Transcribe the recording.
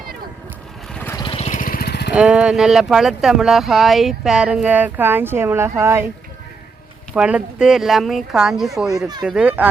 நல்ல பழுத்த மிளகாய் பாருங்க, காஞ்ச மிளகாய் பழுத்து எல்லாமே காஞ்சி போயிருக்குது.